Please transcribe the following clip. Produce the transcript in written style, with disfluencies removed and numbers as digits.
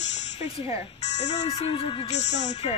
Fix your hair. It really seems like you just don't care.